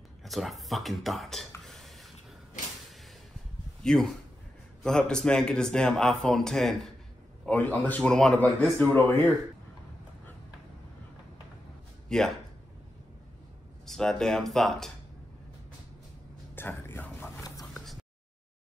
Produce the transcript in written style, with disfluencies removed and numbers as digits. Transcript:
That's what I fucking thought. You, go help this man get his damn iPhone 10. Or unless you want to wind up like this dude over here. Yeah. That's what I damn thought. Tired of y'all motherfuckers.